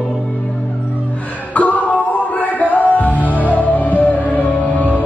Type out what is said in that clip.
Como un regalo.